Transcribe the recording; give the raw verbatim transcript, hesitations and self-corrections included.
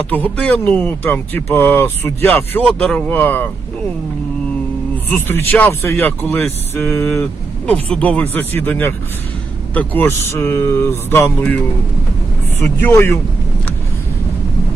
Годину, там, типа, суддя Федорова, ну, зустрічався я колись е, ну, в судових засіданнях також е, з даною суддєю.